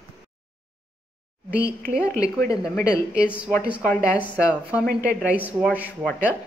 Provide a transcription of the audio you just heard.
The clear liquid in the middle is what is called as fermented rice wash water.